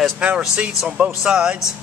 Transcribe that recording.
Has power seats on both sides.